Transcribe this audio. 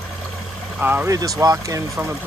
We were just walking from a